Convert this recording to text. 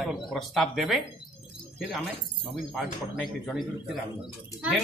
ପ୍ରସ୍ତାବ ଦେବେ, ଫିର୍ ଆମେ ନବୀନ ପଟ୍ଟନାୟକକେ ଜଣେଇକରି ଫିର୍ ଆମେ।